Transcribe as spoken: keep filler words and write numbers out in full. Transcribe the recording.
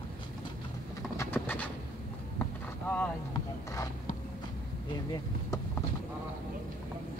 Ay. Bien, bien.